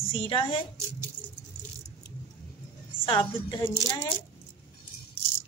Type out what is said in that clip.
ज़ीरा है, साबुत धनिया है।